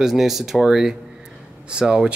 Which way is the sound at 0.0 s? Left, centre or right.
Centre.